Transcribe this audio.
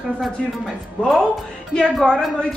Cansativo, mas bom. E agora à noite.